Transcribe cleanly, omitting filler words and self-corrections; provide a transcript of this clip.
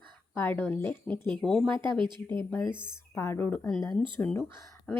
ಪಾಡೊನ್ಲೆ. ನಿಕ್ಲೆಗ್ ಒವು ಮಾತ ವೆಜಿಟೇಬಲ್ಸ್ ಪಾಡೊಡು ಅಂದ್ ಅನ್ಸುಂಡು.